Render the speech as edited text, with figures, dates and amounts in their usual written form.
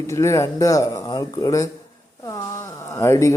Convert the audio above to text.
രണ്ട് ആൾക്കൂടെ ID.